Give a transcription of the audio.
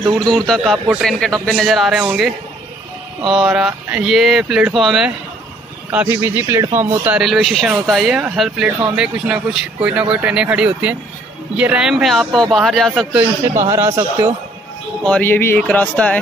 दूर दूर तक आपको ट्रेन के डब्बे नज़र आ रहे होंगे। और ये प्लेटफॉर्म है, काफ़ी बिजी प्लेटफॉर्म होता है, रेलवे स्टेशन होता है ये। हर प्लेटफॉर्म पे कुछ ना कुछ, कोई ना कोई ट्रेनें खड़ी होती हैं। ये रैंप है, आप बाहर जा सकते हो, इनसे बाहर आ सकते हो। और ये भी एक रास्ता है।